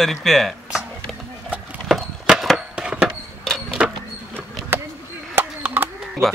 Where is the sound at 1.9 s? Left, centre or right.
Centre.